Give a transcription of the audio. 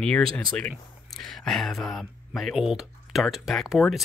Years, and it's leaving. I have my old Dart backboard. It's